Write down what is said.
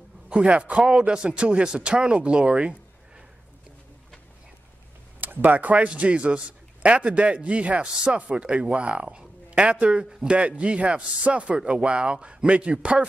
Who have called us into his eternal glory by Christ Jesus, after that ye have suffered a while. After that ye have suffered a while, make you perfect.